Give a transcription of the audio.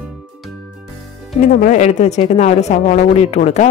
ഇനി നമ്മൾ എടുത്ത് വെച്ചേക്കുന്ന ആ ഒരു സവോള കൂടി ഇട്ട് കൊടുക്കുക.